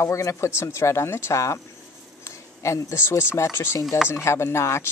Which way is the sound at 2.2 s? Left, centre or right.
Left.